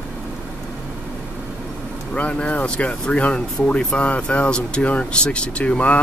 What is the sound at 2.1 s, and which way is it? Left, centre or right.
Speech, centre.